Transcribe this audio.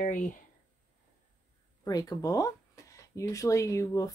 Very breakable. Usually you will